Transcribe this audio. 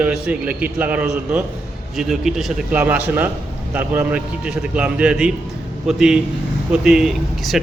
হয়েছে এগুলো কিট লাগানোর জন্য। যদিও কিটের সাথে ক্লাম আসে না, তারপর আমরা কিটের সাথে ক্লাম দিয়ে দিই। প্রতি প্রতি সেট।